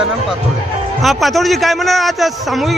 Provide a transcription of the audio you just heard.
पातोडे. हा पातोडजी, काय म्हणा, आज सामूहिक.